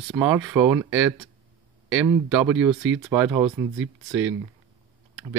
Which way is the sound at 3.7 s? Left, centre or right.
Right.